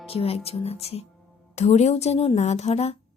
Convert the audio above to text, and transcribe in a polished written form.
কেউ একজন আছে, ধরেও যেন না ধরা।